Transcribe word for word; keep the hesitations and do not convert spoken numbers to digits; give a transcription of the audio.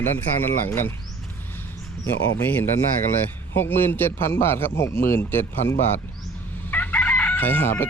ด้านข้างด้านหลังกัน เดี๋ยวออกไม่เห็นด้านหน้ากันเลยหกหมื่นเจ็ดพันบาทครับหกหมื่นเจ็ดพันบาท ใครหาไป